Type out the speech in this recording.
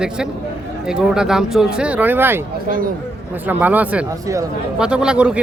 দেখছেন এই গরুটার দাম চলছে। রনি ভাই, ইসলাম ভালো আছেন? কতগুলা গরু?